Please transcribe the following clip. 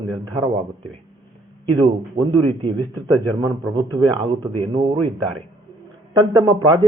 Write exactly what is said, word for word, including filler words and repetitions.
ನಿರ್ಧಾರವಾಗುತ್ತಿವೆ. ಇದು ಒಂದು ರೀತಿ ವಿಸ್ತೃತ ಜರ್ಮನ್ ಪ್ರಭುತ್ವವೇ ಆಗುತ್ತದೆ ಎನ್ನುವವರೂ ಇದ್ದಾರೆ. ತಂತಮ್ಮ ಪ್ರಾದೇಶಿಕ.